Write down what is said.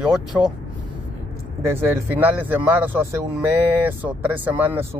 Desde el finales de marzo, hace un mes o 3 semanas.